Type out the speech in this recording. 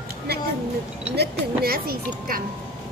นึกถึงเนื้อ 40 กรัม